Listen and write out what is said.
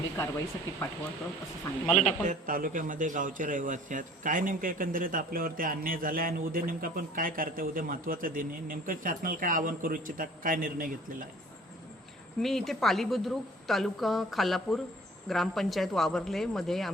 कारवाईसाठी पाठवतो असं सांगितलं. मला टाकून तालुक्यामध्ये गावचे रहिवासी आहेत, काय नेमकं एकंदरीत आपल्यावरती अन्याय झाला आणि उद्या नेमकं आपण काय करताय? उद्या महत्त्वाचा दिन आहे, नेमकं शासनाला काय आवाहन करू इच्छिता, काय निर्णय घेतलेला आहे? मी इथे पाली बुद्रुक, तालुका खालापूर, ग्रामपंचायत वावरलेमध्ये.